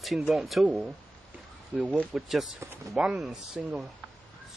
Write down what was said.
16-volt tool will work with just one single.